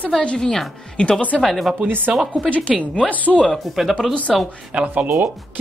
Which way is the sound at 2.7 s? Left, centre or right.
Left.